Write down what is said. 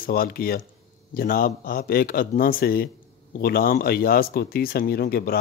सवाल किया, जनाब, आप एक अदना से ग़ुलाम अयाज़ को 30 अमीरों के बराबर।